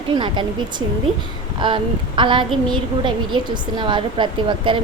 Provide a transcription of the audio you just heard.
నాకు అనిపించింది. అలాగే మీరు కూడా వీడియో చూస్తున్న వారు ప్రతి ఒక్కరు.